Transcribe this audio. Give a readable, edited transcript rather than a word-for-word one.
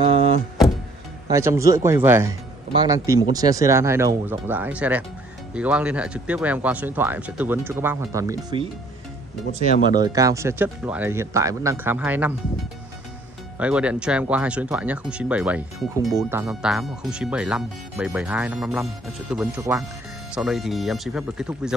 250 quay về. Các bác đang tìm một con xe sedan hai đầu rộng rãi, xe đẹp thì các bác liên hệ trực tiếp với em qua số điện thoại, em sẽ tư vấn cho các bác hoàn toàn miễn phí. Một con xe mà đời cao, xe chất, loại này hiện tại vẫn đang khám 2 năm. Đấy, gọi điện cho em qua hai số điện thoại nhé, 0977 004 888 hoặc 0975 772 555, em sẽ tư vấn cho các bác. Sau đây thì em xin phép được kết thúc video.